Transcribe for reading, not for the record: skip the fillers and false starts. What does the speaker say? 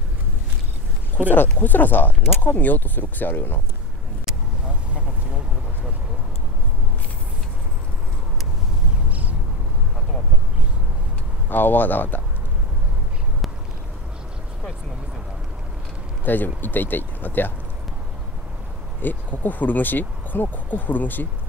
こいつらさ、中見ようとする癖あるよな。うん。あ、今こっちが置いてる、こっちが置いてる。あ、止まった。あ、わかったわかった。失敗するのむずいな。大丈夫。痛い痛い。待ってや。え、ここ古虫？ここ古虫？